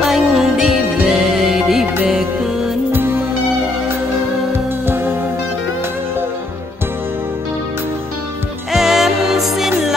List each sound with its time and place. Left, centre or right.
0.0 s music: centre
4.5 s music: right
8.7 s music: centre